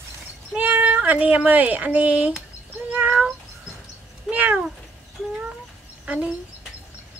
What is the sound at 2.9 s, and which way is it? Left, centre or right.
Cat, right.